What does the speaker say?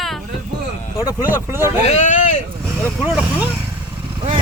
ওটা খুলে দাও, খুলে দাও, ওটা খুলো, ওটা খুলো।